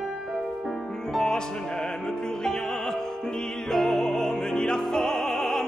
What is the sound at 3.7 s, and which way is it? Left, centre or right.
Opera, centre.